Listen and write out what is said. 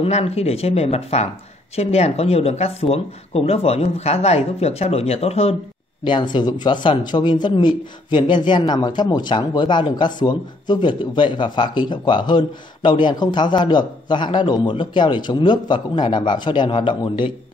Lăn khi để trên bề mặt phẳng. Trên đèn có nhiều đường cắt xuống, cùng lớp vỏ nhôm khá dày giúp việc trao đổi nhiệt tốt hơn. Đèn sử dụng chóa sần cho pin rất mịn, viền benzen làm bằng thép màu trắng với 3 đường cắt xuống, giúp việc tự vệ và phá kính hiệu quả hơn. Đầu đèn không tháo ra được do hãng đã đổ một lớp keo để chống nước và cũng là đảm bảo cho đèn hoạt động ổn định.